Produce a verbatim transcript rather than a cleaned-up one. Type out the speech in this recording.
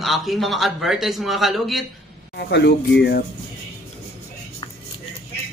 Aking mga advertise, mga kalugit. Mga kalugit.